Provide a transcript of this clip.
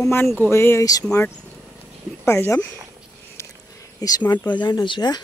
অকণমান গৈয়ে স্মাৰ্ট পাই যাম, স্মাৰ্ট বজাৰ নাজিৰা।